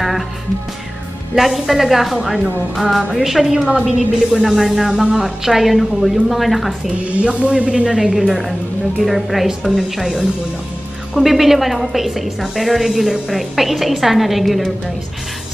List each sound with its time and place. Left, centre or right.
1.3 s a woman's voice: centre
3.6 s a man's voice: right
4.3 s a woman's voice: centre
7.2 s a man's voice: right
7.7 s a woman's voice: centre